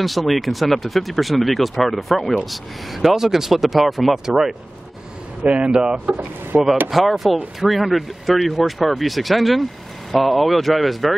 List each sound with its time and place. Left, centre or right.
0.0 s speech: centre
5.4 s speech: right
6.0 s speech: right
6.9 s speech: centre